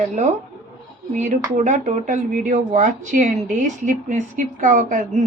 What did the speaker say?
మీరు కూడా total video watch చేయండి, స్కిప్ కావకండి.